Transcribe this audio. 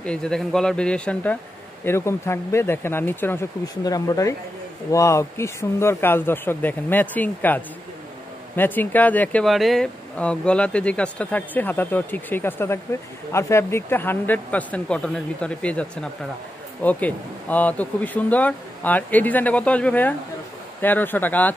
এই যে দেখেন গলার ভেরিয়েশনটা এরকম থাকবে দেখেন, আর নিচের অংশ খুবই সুন্দর এমব্রয়ডারি। ওয়াও, কি সুন্দর কাজ দর্শক দেখেন, ম্যাচিং কাজ, ম্যাচিং কাজ একেবারে। গলাতে যে কাজটা থাকছে হাতাতেও ঠিক সেই কাজটা থাকবে। আর ফ্যাব্রিকটা 100% কটনের ভিতরে পেয়ে যাচ্ছেন আপনারা। ওকে, তো খুবই সুন্দর। আর এই ডিজাইনটা কত আসবে ভাইয়া? 1300 টাকা।